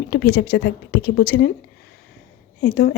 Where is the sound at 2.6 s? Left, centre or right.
Left.